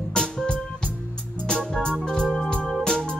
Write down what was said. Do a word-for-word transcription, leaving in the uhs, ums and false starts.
(no speech)